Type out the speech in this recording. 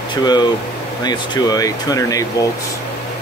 I think it's 208 volts.